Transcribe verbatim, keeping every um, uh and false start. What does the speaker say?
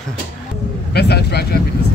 Besser als Ride to Happiness.